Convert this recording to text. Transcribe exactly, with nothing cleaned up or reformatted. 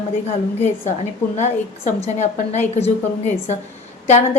मध्ये घालून घ्यायचं आणि पुन्हा एक चमच्याने आपण ना एकजीव करून घ्यायचं. त्यानंतर.